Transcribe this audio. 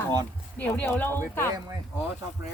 เดี๋ยวเรากลับ อ๋อชอบเปร